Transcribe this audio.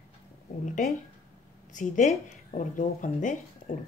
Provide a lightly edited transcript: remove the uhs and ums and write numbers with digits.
उल्टे सीधे और 2 फंदे उल्टे।